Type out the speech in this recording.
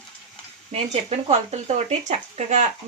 నేను చెప్పిన కొలతలతోటి చక్కగా.